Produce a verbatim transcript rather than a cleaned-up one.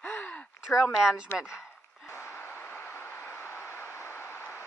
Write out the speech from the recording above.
Trail management.